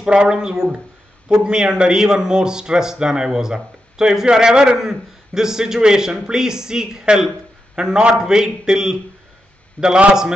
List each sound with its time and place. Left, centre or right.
0.0 s a man's voice: right
9.8 s a man's voice: left